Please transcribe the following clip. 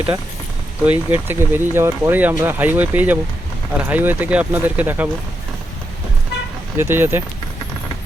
এটা। তো এই গেট থেকে বেরিয়ে যাওয়ার পরেই আমরা হাইওয়ে পেয়ে যাব, আর হাইওয়ে থেকে আপনাদেরকে দেখাবো যেতে যেতে।